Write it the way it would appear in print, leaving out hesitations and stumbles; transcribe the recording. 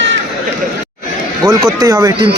গোল করতেই হবে টিম।